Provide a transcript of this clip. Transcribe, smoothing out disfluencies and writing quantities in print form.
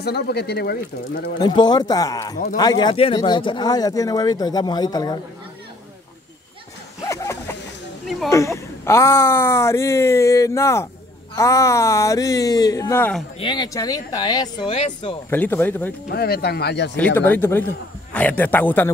Eso no, porque tiene huevito. No importa. No, ay, que ya tiene para echar. Ah, ya tiene huevito. Está mojadita el gato. Ni modo. Harina. Harina. Bien echadita, eso, eso. Pelito, pelito, pelito. No me ve tan mal ya. Pelito, pelito, pelito. Ay, ya te está gustando.